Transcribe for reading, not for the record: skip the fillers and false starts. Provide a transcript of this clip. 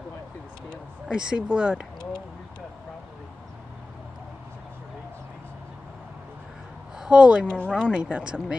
I see blood. Holy Maroney, that's amazing.